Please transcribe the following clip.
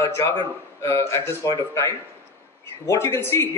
jargon at this point of time. What you can see